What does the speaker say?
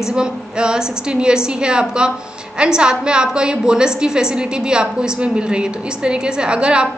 Maximum 16 years he है आपका। And साथ में आपका ये बोनस की फैसिलिटी भी आपको इसमें मिल रही है। तो इस तरीके से अगर आप